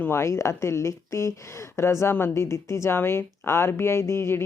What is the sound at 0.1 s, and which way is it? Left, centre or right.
A woman's voice, left.